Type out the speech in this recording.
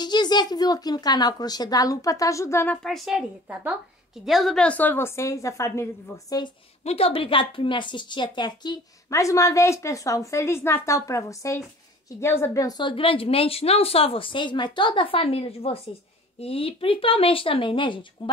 De dizer que viu aqui no canal Crochê da Lu pra tá ajudando a parceria, tá bom? Que Deus abençoe vocês, a família de vocês. Muito obrigado por me assistir até aqui. Mais uma vez, pessoal, um Feliz Natal pra vocês. Que Deus abençoe grandemente, não só vocês, mas toda a família de vocês. E principalmente também, né, gente? Com